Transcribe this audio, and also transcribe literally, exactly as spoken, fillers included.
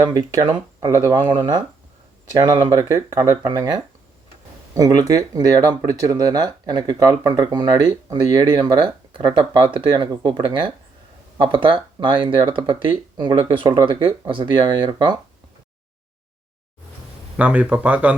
இடம் விற்கணும் அல்லது வாங்கணுன்னா சேனல் நம்பருக்கு கான்டாக்ட் பண்ணுங்கள். உங்களுக்கு இந்த இடம் பிடிச்சிருந்ததுன்னா எனக்கு கால் பண்ணுறதுக்கு முன்னாடி அந்த ஏடி நம்பரை கரெக்டாக பார்த்துட்டு எனக்கு கூப்பிடுங்க. அப்போ தான் நான் இந்த இடத்த பற்றி உங்களுக்கு சொல்கிறதுக்கு வசதியாக இருக்கும். நாம் இப்போ பார்க்க.